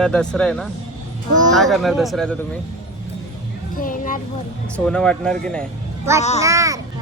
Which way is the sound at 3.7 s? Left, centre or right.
Left.